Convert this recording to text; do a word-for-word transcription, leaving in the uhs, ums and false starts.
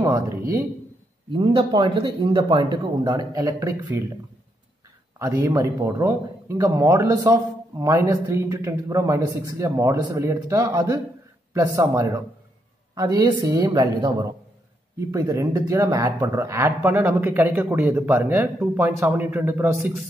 மாதிரி இந்த பாயிண்ட்லேருந்து இந்த பாயிண்ட்டுக்கு உண்டான எலக்ட்ரிக் ஃபீல்டு அதே மாதிரி போடுறோம். இங்கே modulus of minus three into ten power minus six இல்லையா, மாடுலஸ் வெளியே எடுத்துட்டா அது ப்ளஸ்ஸாக மாறிடும். அதே சேம் வேல்யூ தான் வரும். இப்போ இது ரெண்டுத்தையும் நம்ம ஆட் பண்ணுறோம். ஆட் பண்ணால் நமக்கு கிடைக்கக்கூடியது பாருங்கள், two point seven into ten power six.